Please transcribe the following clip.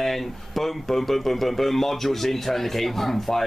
And boom, boom, boom, boom, boom, boom, modules in, turn the key, boom, fire.